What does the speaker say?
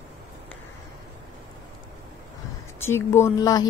चीक बोनलाही.